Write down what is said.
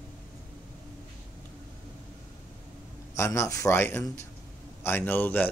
I'm not frightened. I know that.